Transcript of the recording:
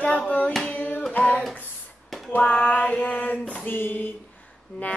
W, X, Y, and Z. Now.